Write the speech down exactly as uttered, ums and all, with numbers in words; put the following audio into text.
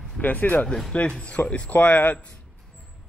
You can see that the place is, is quiet.